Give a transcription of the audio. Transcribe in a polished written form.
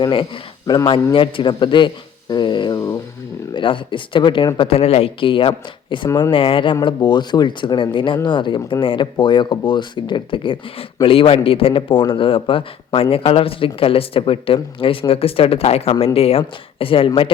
നമ്മൾ മഞ്ഞ അടിച്ചിട്ട്. അപ്പോൾ ഇത് ഇഷ്ടപ്പെട്ടിങ്ങനെ ഇപ്പം തന്നെ ലൈക്ക് ചെയ്യാം. നമ്മൾ നേരെ നമ്മളെ ബോസ് വിളിച്ചിരിക്കണത് എന്തിനാണെന്ന് അറിയാം. നമുക്ക് നേരെ പോയോക്കെ ബോസിന്റെ അടുത്തേക്ക്. നമ്മൾ ഈ വണ്ടിയിൽ തന്നെ പോണത്. അപ്പോൾ മഞ്ഞ കളർ എനിക്ക് നല്ല ഇഷ്ടപ്പെട്ട്. നിങ്ങൾക്ക് ഇഷ്ടപ്പെട്ട് താഴെ കമൻറ്റ് ചെയ്യാം. പക്ഷേ ഹെൽമെറ്റ്.